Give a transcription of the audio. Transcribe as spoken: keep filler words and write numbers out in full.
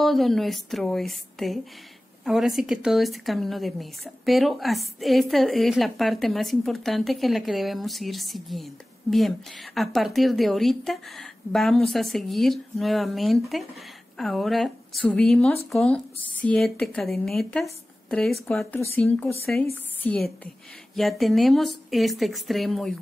Nuestro, este, ahora sí que todo este camino de mesa, pero esta es la parte más importante, que es la que debemos ir siguiendo. Bien, a partir de ahorita vamos a seguir nuevamente. Ahora subimos con siete cadenetas, tres, cuatro, cinco, seis, siete. Ya tenemos este extremo igual.